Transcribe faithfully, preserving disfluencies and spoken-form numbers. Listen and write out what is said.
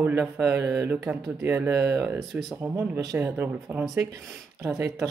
ولا في le canton ديال Suisse romande باش يهضروا بالفرنسي راه.